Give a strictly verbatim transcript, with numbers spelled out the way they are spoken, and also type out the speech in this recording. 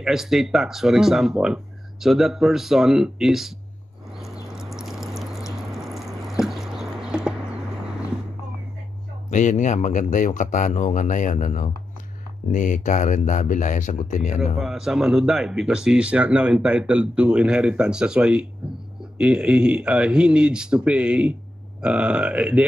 Estate tax, for example. So that person is Ayun nga, maganda yung katanungan na yun, ano, ni Karen Davila. Ayan, sagutin ni ano. Of uh, someone who died because he is now entitled to inheritance. That's why he, he, uh, he needs to pay uh, the.